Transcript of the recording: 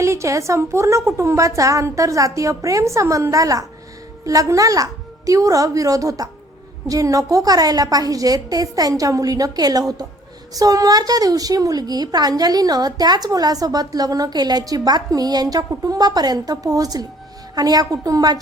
प्रांजलीचे संपूर्ण कुटुंबाचा आंतरजातीय प्रेम संबंधाला, लग्नाला तीव्र विरोध होता. जे नको करायला पाहिजे तेच त्यांच्या मुलीनं केलं होतं. सोमवारच्या दिवशी मुलगी प्रांजलीनं त्याच मुलासोबत लग्न केल्याची बातमी यांच्या कुटुंबापर्यंत पोहोचली आणि या कुटुंबाच्या.